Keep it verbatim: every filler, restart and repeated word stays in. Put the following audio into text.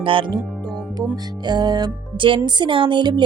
ഉണ്ടായിരുന്നു. ടോപ്പും ജെൻസിനാന്നേലും.